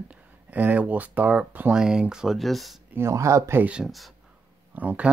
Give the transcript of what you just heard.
and it will start playing. So just, you know, have patience. Okay.